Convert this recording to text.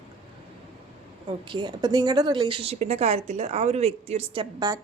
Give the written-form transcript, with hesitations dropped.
Okay, അപ്പം നിങ്ങളുടെ റിലേഷൻഷിപ്പിന്റെ കാര്യത്തിൽ ആ ഒരു വ്യക്തി ഒരു സ്റ്റെപ്പ് ബാക്ക്.